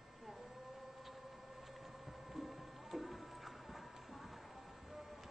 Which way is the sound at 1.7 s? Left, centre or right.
Centre.